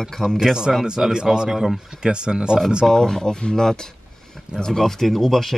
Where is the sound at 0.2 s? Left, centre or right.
Centre.